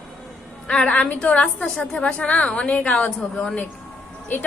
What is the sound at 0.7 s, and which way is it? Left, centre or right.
A woman's voice, left.